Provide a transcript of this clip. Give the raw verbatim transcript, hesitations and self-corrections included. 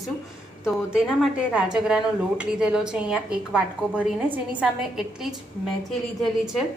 તો તેના માટે રાજગરાનો લોટ લીધેલો છે અહીંયા એક વાટકો ભરીને, જેની સામે એટલી જ મેથી લીધેલી છે.